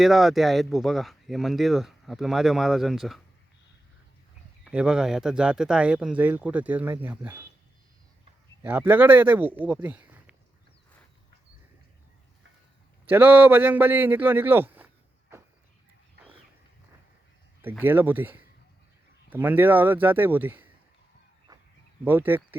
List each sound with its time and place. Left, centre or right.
0.0 s speech: centre
4.6 s speech: centre
8.6 s a man's voice: centre
13.1 s a man's voice: centre
17.6 s a man's voice: centre
21.5 s a sound: centre
22.0 s a man's voice: centre